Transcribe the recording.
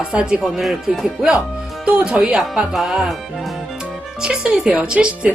마사지건을 구입했고요. 또 저희 아빠가 칠순이세요. 70세.